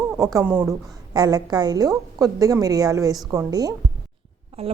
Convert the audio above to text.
ఒక 3 ఏలక్కాయలు, కొద్దిగా మిరియాలు వేసుకోండి. అల్లం.